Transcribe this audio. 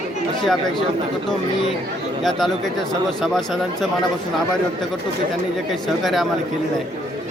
अशी अपेक्षा व्यक्त करतो. मी या तालुक्याच्या सर्व सभासदांचं मनापासून आभार व्यक्त करतो की त्यांनी जे काही सहकार्य आम्हाला केलेलं आहे.